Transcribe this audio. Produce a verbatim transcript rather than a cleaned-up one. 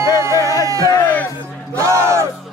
Tres, dos.